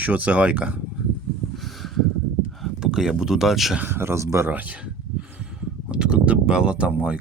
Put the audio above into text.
Що це гайка? Поки я буду далі розбирати. От така дебела там гайка.